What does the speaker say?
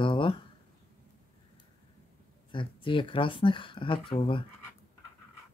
Так, две красных готово.